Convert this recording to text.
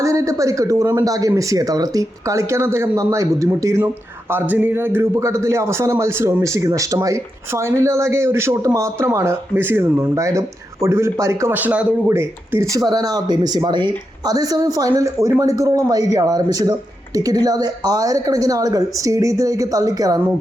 കാലിനേറ്റ പരിക്ക് ടൂർണമെന്റ് ആകെ മെസ്സിയെ തളർത്തി. കളിക്കാൻ അദ്ദേഹം നന്നായി ബുദ്ധിമുട്ടിയിരുന്നു. അർജന്റീന ഗ്രൂപ്പ് ഘട്ടത്തിലെ അവസാന മത്സരവും മെസ്സിക്ക് നഷ്ടമായി. ഫൈനലിലാകെ ഒരു ഷോട്ട് മാത്രമാണ് മെസ്സിയിൽ നിന്നുണ്ടായത്. ഒടുവിൽ പരിക്ക് വഷളായതോടുകൂടി തിരിച്ചു വരാനാകാതെ മെസ്സി മടങ്ങി. അതേസമയം ഫൈനൽ ഒരു മണിക്കൂറോളം വൈകിയാണ് ആരംഭിച്ചത്. ടിക്കറ്റില്ലാതെ ആയിരക്കണക്കിന് ആളുകൾ സ്റ്റേഡിയത്തിലേക്ക് തള്ളിക്കയറാൻ നോക്കി.